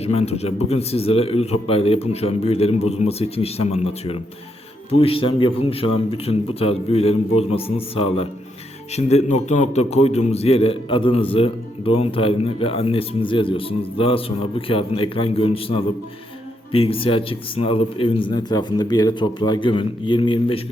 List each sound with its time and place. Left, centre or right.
0.0 s a man's voice: left